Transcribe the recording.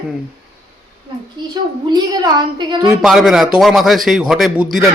না, কি সব গুলিয়ে গেল, আনতে গেল। তুমি পারবে না, তোমার মাথায় সেই ঘটে বুদ্ধিটা।